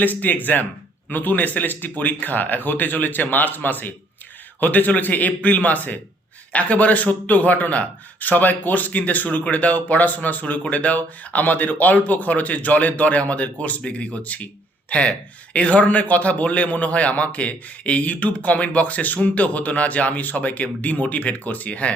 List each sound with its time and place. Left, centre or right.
0.0 s a man's voice: left